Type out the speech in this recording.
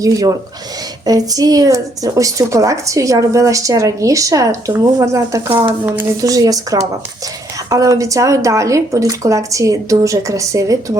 Нью-Йорк. Ось цю колекцію я робила ще раніше, тому вона така, ну, не дуже яскрава. Але обіцяю, далі будуть колекції дуже красиві, тому.